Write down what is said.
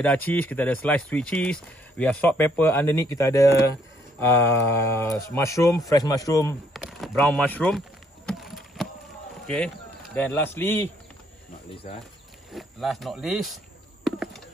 Cheddar cheese, kita ada sliced sweet cheese, we have salt pepper underneath, kita ada mushroom, fresh mushroom, brown mushroom. Okay. Then lastly, Not least ah. Last not least,